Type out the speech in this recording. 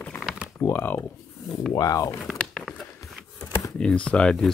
Wow, wow. Inside this